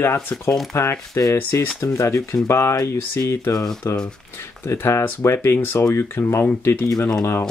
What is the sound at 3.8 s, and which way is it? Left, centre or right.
Speech, left.